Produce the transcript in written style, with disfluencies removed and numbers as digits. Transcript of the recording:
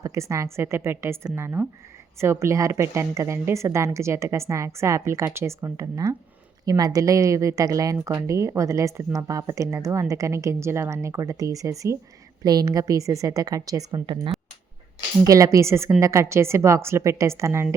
పాపకి స్నాక్స్ అయితే పెట్టేస్తున్నాను. సో పులిహార పెట్టాను కదండి, సో దానికి జతగా snacks Apple cut చేసుకుంటున్నా. ఈ మధ్యలో ఇవి తగిలాయనుకోండి వదిలేస్తుంది మా పాప, తినదు. అందుకని గింజలు అవన్నీ కూడా తీసేసి ప్లెయిన్గా పీసెస్ అయితే కట్ చేసుకుంటున్నా. ఇంక ఇలా పీసెస్ కింద కట్ చేసి బాక్స్లో పెట్టేస్తానండి.